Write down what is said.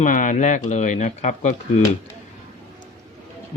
มาแรกเลยนะครับก็คือ